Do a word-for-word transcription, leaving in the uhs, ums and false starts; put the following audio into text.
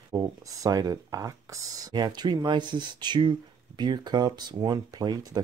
Double-sided axe. We have three mice, two beer cups, one plate. The